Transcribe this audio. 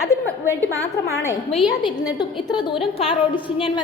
അതിന് വേണ്ടി മാത്രമാണ് വയ്യാതിരുന്നിട്ടും ഇത്ര ദൂരം കാർ ഓടിച്ച് ഞാൻ.